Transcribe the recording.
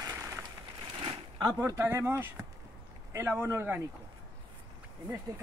Aportaremos el abono orgánico. En este